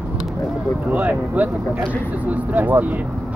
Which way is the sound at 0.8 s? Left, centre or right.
Right.